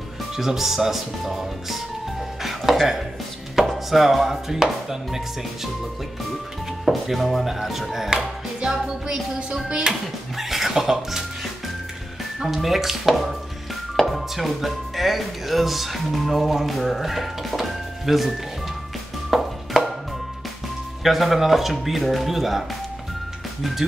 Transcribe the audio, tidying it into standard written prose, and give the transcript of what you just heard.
She's obsessed with dogs. Okay, so after you've done mixing, it should look like poop. You're gonna wanna add your egg. Is your poopy too soupy? Oh my gosh. Mix for until the egg is no longer visible. You guys have an electric beater, do that. We do.